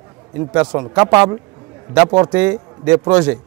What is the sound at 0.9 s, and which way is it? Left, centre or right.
Speech, right.